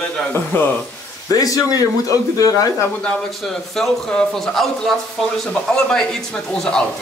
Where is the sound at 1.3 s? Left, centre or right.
Left.